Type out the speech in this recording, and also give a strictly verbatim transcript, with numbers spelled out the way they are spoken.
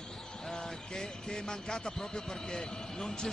eh, che, che è mancata proprio perché non c'è.